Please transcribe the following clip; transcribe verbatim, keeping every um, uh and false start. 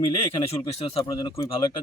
মিলে এখানে শুল্ক স্টেশন স্থাপনের জন্য খুবই ভালো একটা।